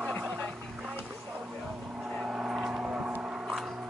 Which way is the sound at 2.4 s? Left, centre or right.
Centre.